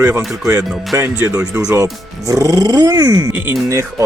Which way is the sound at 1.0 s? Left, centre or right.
Right.